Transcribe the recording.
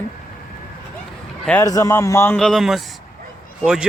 Her zaman mangalımız,